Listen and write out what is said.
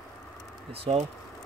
Pessoal,